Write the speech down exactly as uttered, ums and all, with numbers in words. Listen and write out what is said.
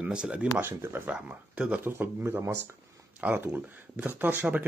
الناس القديمة عشان تبقى فاهمه. تقدر تدخل ب MetaMask على طول. بتختار شبكة.